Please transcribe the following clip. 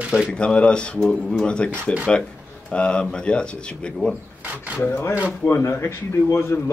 They can come at us. We want to take a step back. And yeah, it should be a good one. I have one. Actually, there was a